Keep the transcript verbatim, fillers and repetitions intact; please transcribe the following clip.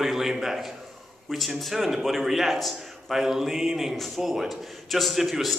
Lean back, which in turn the body reacts by leaning forward, just as if you were